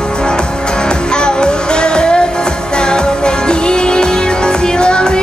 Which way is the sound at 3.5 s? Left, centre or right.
Left.